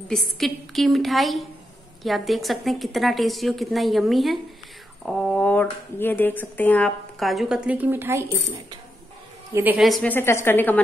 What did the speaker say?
Biscuit की मिठाई, ये आप देख सकते हैं कितना टेस्टी और कितना यम्मी है। और ये देख सकते हैं आप काजू कतली की मिठाई। एक मिनट, ये देख रहे हैं इसमें से टच करने का मन।